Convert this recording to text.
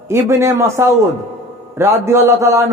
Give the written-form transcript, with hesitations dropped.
ইবনে মাসাউদ রাদিয়াল্লাহু তাআলা।